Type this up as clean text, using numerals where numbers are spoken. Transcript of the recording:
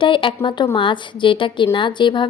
এটাই একমাত্র মাছ যেটা কিনা যেভাবে।